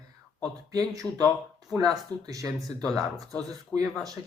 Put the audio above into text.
Od 5 do 12 tysięcy dolarów. Co zyskuje wasze